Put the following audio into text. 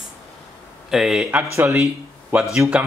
Actually what you can